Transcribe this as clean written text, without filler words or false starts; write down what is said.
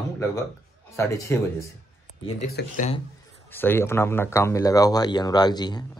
हूँ लगभग 6:30 बजे से। ये देख सकते हैं सभी अपना अपना काम में लगा हुआ है। ये अनुराग जी हैं।